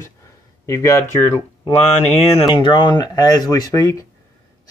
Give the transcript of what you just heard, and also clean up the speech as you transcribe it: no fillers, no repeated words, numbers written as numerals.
You've got your line in and drawn as we speak.